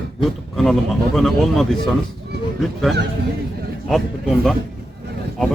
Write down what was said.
YouTube kanalıma abone olmadıysanız lütfen alt butondan abone